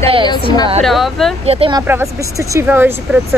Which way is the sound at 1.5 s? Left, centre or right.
Centre.